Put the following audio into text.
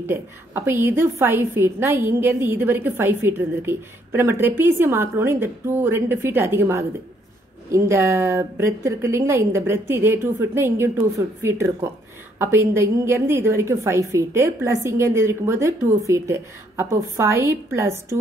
அப்போ இது 5 ஃபீட்னா இங்கேருந்து இது வரைக்கும் 5 ஃபீட் இருந்திருக்கு. இப்போ நம்ம ட்ரெபீசியம் ஆக்கணும்னு இந்த 2 ஃபீட் அதிகமாகுது. இந்த பிரெத் இருக்கு இல்லைங்களா, இந்த பிரெத் இதே 2 ஃபீட்னா இங்கேயும் 2 ஃபீட் இருக்கும். அப்போ இந்த இங்கேருந்து இது வரைக்கும் 5 ஃபீட்டு ப்ளஸ் இங்கேருந்து இது இருக்கும்போது 2 ஃபீட்டு. அப்போ 5 + 2.